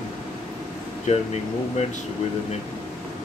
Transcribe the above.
Churning movements within it.